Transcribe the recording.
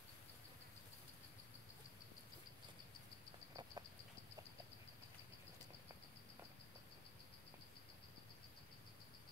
(no speech)